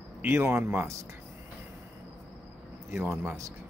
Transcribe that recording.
Elon Musk. Elon Musk.